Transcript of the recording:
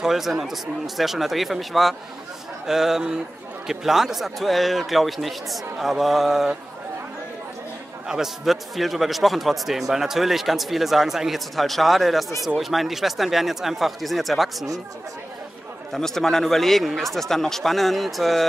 Toll sind und das ein sehr schöner Dreh für mich war. Geplant ist aktuell, glaube ich, nichts, aber es wird viel drüber gesprochen trotzdem, weil natürlich ganz viele sagen, es ist eigentlich jetzt total schade, dass das so, ich meine, die Schwestern werden jetzt einfach, die sind jetzt erwachsen, da müsste man dann überlegen, ist das dann noch spannend?